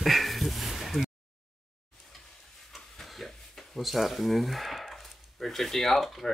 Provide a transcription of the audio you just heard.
What's happening? We're checking out.